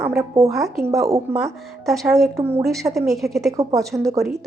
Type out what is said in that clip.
আমরা পোহা কিংবা উপমা, তাছাড়াও একটু মুড়ির সাথে মেখে খেতে খুব পছন্দ করি।